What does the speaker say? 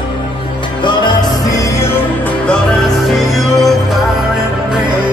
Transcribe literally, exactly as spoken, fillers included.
Thought I see you, thought I see you fire and rain.